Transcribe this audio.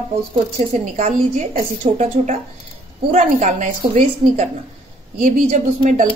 आप उसको अच्छे से निकाल लीजिए, ऐसे छोटा छोटा पूरा निकालना है, इसको वेस्ट नहीं करना। ये भी जब उसमें डल।